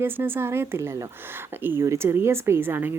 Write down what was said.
Seriousness അറിയത്തില്ലല്ലോ. ഈ ഒരു ചെറിയ സ്പേസ് ആണെങ്കിൽ.